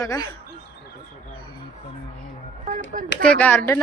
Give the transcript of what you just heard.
बघा, ते गार्डन.